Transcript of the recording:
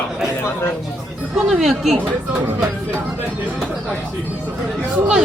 오코노미야끼. 순간.